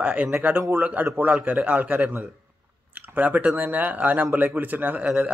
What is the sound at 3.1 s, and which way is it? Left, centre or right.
A man's voice, right.